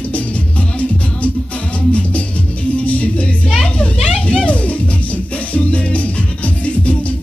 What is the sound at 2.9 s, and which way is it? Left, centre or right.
Music, left.